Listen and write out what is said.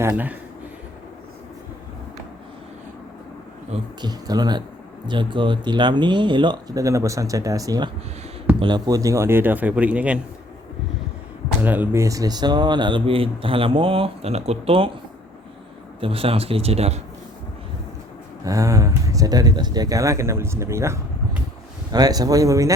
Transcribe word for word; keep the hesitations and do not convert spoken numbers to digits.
Lah. Okey, kalau nak jaga tilam ni elok kita kena pasang cadar asing lah. Walaupun tengok dia ada fabrik ni kan. Kalau nak lebih selesa, nak lebih tahan lama, tak nak kotor, kita pasang sekali cadar. Ha, cadar dia tak sediakan lah, kena beli sendiri lah. Alright, siapa yang berminat?